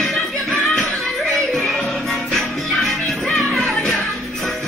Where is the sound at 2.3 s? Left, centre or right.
Centre.